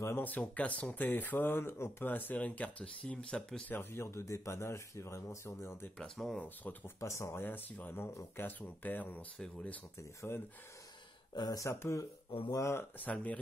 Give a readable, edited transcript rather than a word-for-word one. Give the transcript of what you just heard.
Vraiment, si on casse son téléphone, on peut insérer une carte SIM, ça peut servir de dépannage si vraiment si on est en déplacement, on se retrouve pas sans rien, si vraiment on casse ou on perd ou on se fait voler son téléphone. Ça peut, au moins, ça a le mérite.